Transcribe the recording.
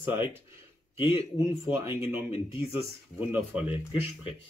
Zeigt. Gehe unvoreingenommen in dieses wundervolle Gespräch.